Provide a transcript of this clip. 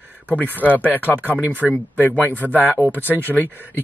Probably a better club coming in for him. They're waiting for that, or potentially he